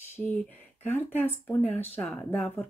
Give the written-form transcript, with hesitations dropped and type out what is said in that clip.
Și cartea spune așa, da,